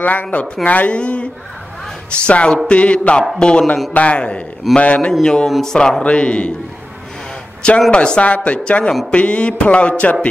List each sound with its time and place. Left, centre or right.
0.0 s a man's voice: left; by 6.0 s centre
6.0 s speech: left
7.9 s speech: centre